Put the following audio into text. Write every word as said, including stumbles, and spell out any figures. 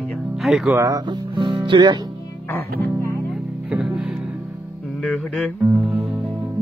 Hay quá. Chưa đi anh. Nửa đêm.